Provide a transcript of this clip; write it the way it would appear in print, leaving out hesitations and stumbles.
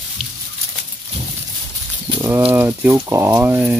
Bữa thiếu cỏ.